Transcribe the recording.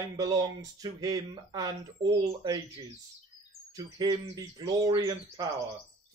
Belongs to him and all ages. To him be glory and power.